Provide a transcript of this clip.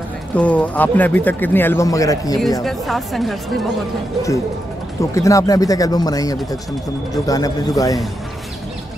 तो आपने अभी तक कितनी एल्बम वगैरह की है? उसके साथ संघर्ष भी बहुत है। जी, तो कितना आपने अभी तक एल्बम बनाई है अभी तक, जो गाने आपने जो गाए हैं?